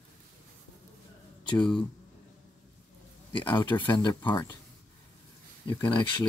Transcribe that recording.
to the outer fender part. You can actually